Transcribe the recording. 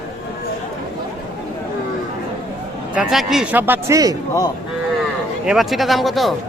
চাচা কি সব বাচ্চি? এ বাচ্চিটার দাম কত?